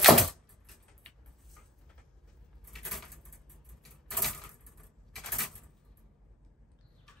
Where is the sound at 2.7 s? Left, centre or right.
Centre.